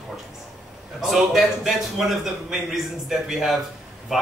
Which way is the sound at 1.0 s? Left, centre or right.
Centre.